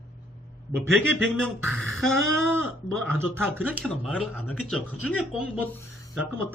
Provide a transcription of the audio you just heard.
뭐 100에 100명 다 뭐 안 좋다 그렇게는 말을 안 하겠죠. 그 중에 꼭 뭐 약간 뭐.